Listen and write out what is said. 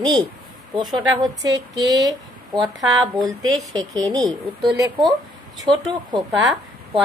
প্রশ্নটা হচ্ছে কে কথা বলতে শেখেনি? উত্তর লেখো, ছোট খোকা।